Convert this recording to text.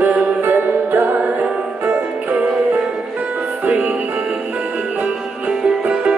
Live and die, but carefree.